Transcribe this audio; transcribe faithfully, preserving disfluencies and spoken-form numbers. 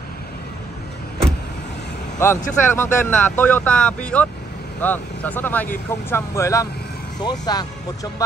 Vâng, chiếc xe được mang tên là Toyota Vios. Vâng, sản xuất năm hai nghìn không trăm mười lăm, số sàn một chấm ba.